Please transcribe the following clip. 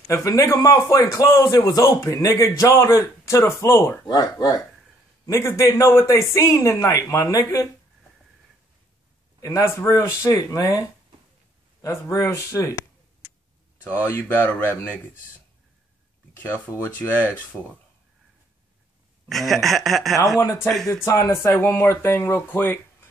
If a nigga mouth wasn't closed, it was open. Nigga, jaw to the floor. Right. Niggas didn't know what they seen tonight, my nigga. And that's real shit, man. That's real shit. To all you battle rap niggas, be careful what you ask for. Man, I want to take the time to say one more thing real quick.